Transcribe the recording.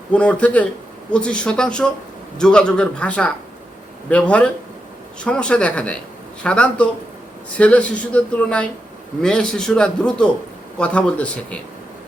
15 থেকে 25% যোগাযোগের ভাষা ব্যবহারে সমস্যা দেখা দেয়। সাধারণত ছেলে শিশুদের তুলনায় মেয়ে শিশুরা দ্রুত কথা বলতে শেখে।